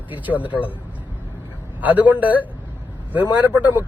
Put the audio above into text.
തിരിച്ചു വന്നിട്ടുള്ളത്. അതുകൊണ്ട് ബഹുമാനപ്പെട്ട